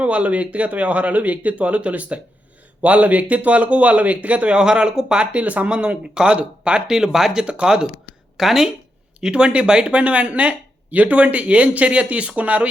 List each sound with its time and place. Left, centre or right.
0.0 s speech: right
6.8 s speech: centre
7.4 s speech: centre
9.2 s speech: centre